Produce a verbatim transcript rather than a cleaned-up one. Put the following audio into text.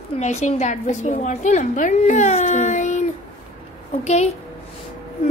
Making that video. Let's move on to number nine. Okay.